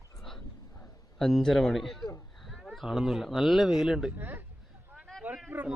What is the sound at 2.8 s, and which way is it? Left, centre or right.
Speech, centre.